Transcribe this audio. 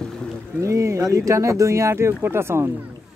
ନି, ଇଠାନେ ଦୁହିଆଁ ଟି ପଟାସନ୍।